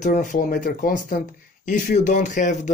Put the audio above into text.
Return flowmeter constant. If you don't have